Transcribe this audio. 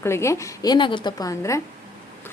ಮಕ್ಕಳಿಗೆ ಏನಾಗುತ್ತಪ್ಪ ಅಂದರೆ.